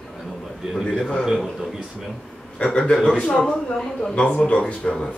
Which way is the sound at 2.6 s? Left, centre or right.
Centre.